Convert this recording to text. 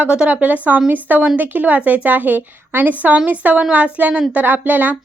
अगोदर आपल्याला स्वामी स्तवन देखील वाचायचं आहे आणि स्वामी स्तवन वाचल्यानंतर आपल्याला.